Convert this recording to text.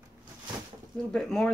A little bit more.